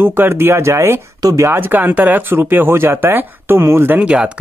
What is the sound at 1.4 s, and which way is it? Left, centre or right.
Speech, right.